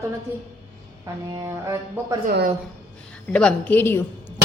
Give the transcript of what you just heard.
નથી. અને બપોર જો ડબ્બામાં કેડિયું.